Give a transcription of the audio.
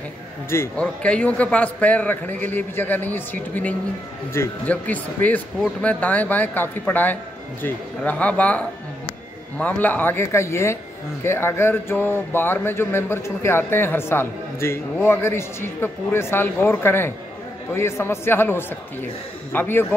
जी। और कईयों के पास पैर रखने के लिए भी जगह नहीं है, सीट भी नहीं है। जी। जबकि स्पेस कोर्ट में दाएं बाएं काफ़ी पड़ा है। जी। रहा मामला आगे का ये कि अगर जो बार में जो मेंबर चुन के आते हैं हर साल, जी, वो अगर इस चीज़ पे पूरे साल गौर करें तो ये समस्या हल हो सकती है। अब ये।